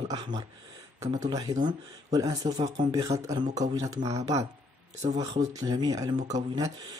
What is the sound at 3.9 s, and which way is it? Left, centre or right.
Speech, right.